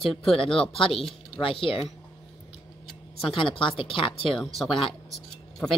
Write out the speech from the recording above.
To put a little putty right here, some kind of plastic cap too, so when I prevent